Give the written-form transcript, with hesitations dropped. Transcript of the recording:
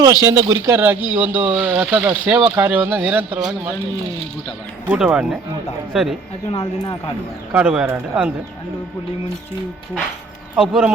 ವರ್ಷದಿಂದ ಗುರಿಕಾರರಾಗಿ ಈ ಒಂದು ರಥದ ಸೇವಾ ಕಾರ್ಯವನ್ನು ನಿರಂತರವಾಗಿ ಮಾಡ್ತಾರೆ. ಗೂಟವಾಣೆ ಸರಿ. ಅದು 4 ದಿನ ಕಾಡು. ಕಾಡು ಬೇರೆ ಅಂದು. ಅಲ್ಲಿ ಪುಳಿ ಮುಂಚಿ ಉಪ್ಪು. ಅವು ಪೂರ.